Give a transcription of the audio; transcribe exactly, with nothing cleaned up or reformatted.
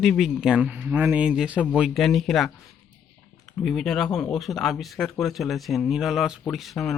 বিজ্ঞান মানে যেসব বৈজ্ঞানিকরা বিভিন্ন রকম ওষুধ আবিষ্কার করে চলেছেন নিরলস পরিশ্রমের।